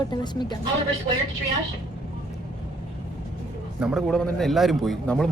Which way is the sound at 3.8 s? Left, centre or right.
Centre.